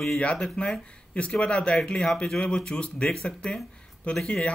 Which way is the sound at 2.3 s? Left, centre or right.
Centre.